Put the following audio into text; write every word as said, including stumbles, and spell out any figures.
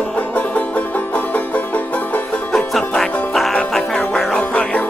It's a black fire, black fire, where I'll cry.